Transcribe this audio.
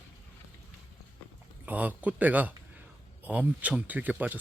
아, 꽃대가 엄청 길게 빠졌어요.